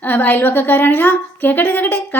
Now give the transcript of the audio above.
അയൽവക്കക്കാരാണെങ്കിൽ ആ കേക്കട്ടെ കേക്കട്ടെ.